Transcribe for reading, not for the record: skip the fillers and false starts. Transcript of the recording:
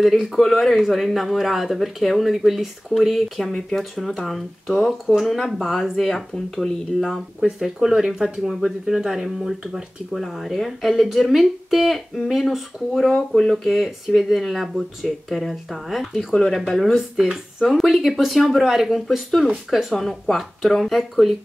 Vedere il colore mi sono innamorata perché è uno di quelli scuri che a me piacciono tanto, con una base appunto lilla. Questo è il colore, infatti come potete notare è molto particolare, è leggermente meno scuro quello che si vede nella boccetta in realtà, eh. Il colore è bello lo stesso. Quelli che possiamo provare con questo look sono quattro, eccoli.